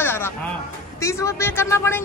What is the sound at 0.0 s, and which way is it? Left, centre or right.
Music, centre.